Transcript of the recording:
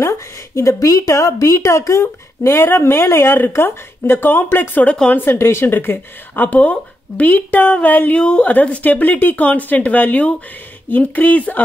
இந்த பீட்டாக்கு நேராக மேலே யார் இருக்கா? இந்த காம்ப்ளெக்ஸோட கான்சன்ட்ரேஷன் இருக்கு. அப்போது பீட்டா வேல்யூ, அதாவது stability constant value increase.